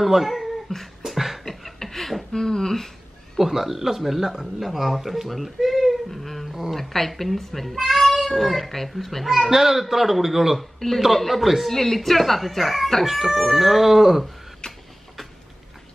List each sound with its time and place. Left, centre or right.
0.0 s speech: centre
0.7 s speech: centre
1.0 s beatboxing: centre
1.4 s beatboxing: centre
2.3 s speech: centre
3.3 s speech: centre
9.5 s speech: centre
10.6 s a man's voice: centre
11.7 s speech: centre
14.6 s a sound: left